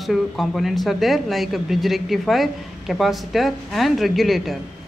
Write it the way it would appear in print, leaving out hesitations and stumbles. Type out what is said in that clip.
Components are there like a bridge rectifier, capacitor and regulator.